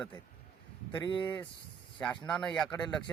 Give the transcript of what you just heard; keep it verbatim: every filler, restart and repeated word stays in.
आहेत. तरी शासनानं याकडे लक्ष.